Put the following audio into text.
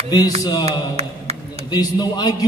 There's no argument.